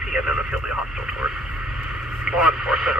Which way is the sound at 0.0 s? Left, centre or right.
Centre.